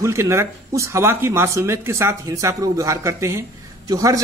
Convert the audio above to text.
के नरक उस हवा की मासूमियत के साथ हिंसापूर्वक व्यवहार करते हैं जो हर।